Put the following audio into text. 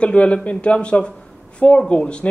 Development in terms of four goals.